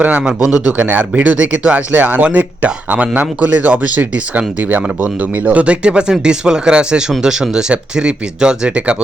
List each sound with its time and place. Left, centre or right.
0.0 s speech: centre
0.8 s speech: right